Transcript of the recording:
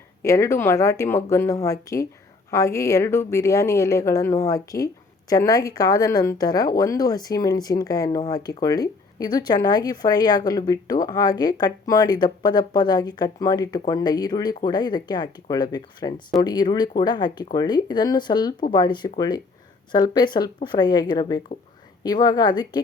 2 ಮರಾಠಿ ಮೊಗ್ಗನ್ನು ಹಾಕಿ, ಹಾಗೆ 2 ಬಿರಿಯಾನಿ ಎಲೆಗಳನ್ನು ಹಾಕಿ ಚೆನ್ನಾಗಿ ಕಾದ ನಂತರ 1 ಹಸಿಮೆಣಸಿನಕಾಯನ್ನು ಹಾಕಿಕೊಳ್ಳಿ. ಇದು ಚೆನ್ನಾಗಿ ಫ್ರೈ ಆಗಲು ಬಿಟ್ಟು ಹಾಗೆ ಕಟ್ ಮಾಡಿ ದಪ್ಪ ದಪ್ಪದಾಗಿ ಕಟ್ ಮಾಡಿಟ್ಟುಕೊಂಡ ಈರುಳ್ಳಿ ಕೂಡ ಇದಕ್ಕೆ ಹಾಕಿಕೊಳ್ಳಬೇಕು ಫ್ರೆಂಡ್ಸ್. ನೋಡಿ, ಈರುಳ್ಳಿ ಕೂಡ ಹಾಕಿಕೊಳ್ಳಿ. ಇದನ್ನು ಸ್ವಲ್ಪ ಬಾಡಿಸಿಕೊಳ್ಳಿ, ಸ್ವಲ್ಪ ಸ್ವಲ್ಪ ಫ್ರೈ ಆಗಿರಬೇಕು. ಇವಾಗ ಅದಕ್ಕೆ